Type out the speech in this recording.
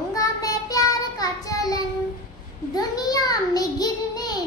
मैं प्यार का चलन, दुनिया में गिरने।